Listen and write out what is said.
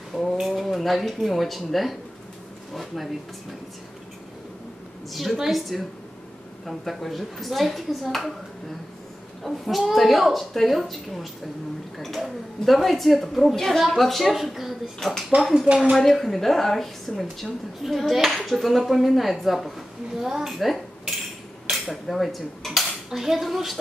О, на вид не очень, да? Вот на вид, посмотрите. С жидкостью. Там такой жидкостью. Дайте запах. Да. Может, тарелочки, может, возьмем или как? Давайте это, пробуйте. Вообще, а пахнет, по-моему, орехами, да? Арахисом или чем-то? Да. Что-то напоминает запах. Да. Да? Так, давайте. А я думал, что